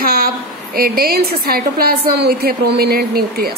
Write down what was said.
Have a dense cytoplasm with a prominent nucleus.